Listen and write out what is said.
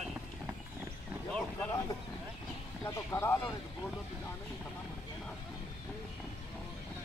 या तो करा लो, नहीं तो बोल दो तो जाना ही खत्म हो गया ना।